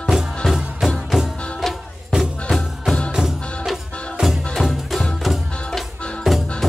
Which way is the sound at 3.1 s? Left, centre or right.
Centre.